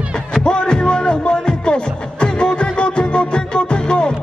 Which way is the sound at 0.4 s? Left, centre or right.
Left.